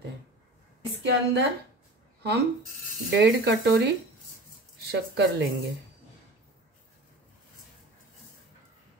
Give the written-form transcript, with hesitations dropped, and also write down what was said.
इसके अंदर हम 1.5 कटोरी शक्कर लेंगे।